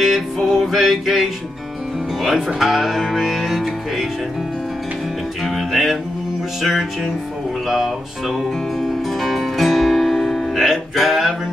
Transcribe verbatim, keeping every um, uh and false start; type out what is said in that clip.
For vacation, one for higher education, and two of them were searching for lost souls. And that driver.